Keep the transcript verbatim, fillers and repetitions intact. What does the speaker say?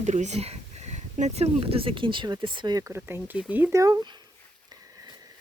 Друзі, на цьому буду закінчувати своє коротеньке відео.